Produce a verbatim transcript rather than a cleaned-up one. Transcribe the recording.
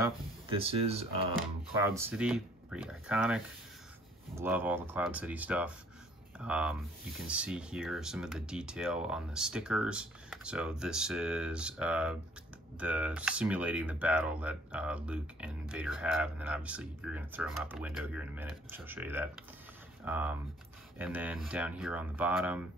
Up, this is um, Cloud City, pretty iconic. Love all the Cloud City stuff. Um, you can see here some of the detail on the stickers. So this is uh, the simulating the battle that uh, Luke and Vader have, and then obviously you're gonna throw them out the window here in a minute, which I'll show you that. Um, and then down here on the bottom,